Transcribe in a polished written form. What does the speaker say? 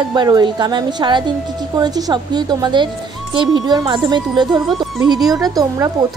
একবার welcome. আমি সারাদিন কী কী করেছি সব কিছু তোমাদেরকে ভিডিওর মাধ্যমে তুলে ধরবো। তো ভিডিওটা তোমরা প্রথম